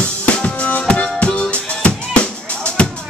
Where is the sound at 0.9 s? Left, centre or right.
Left.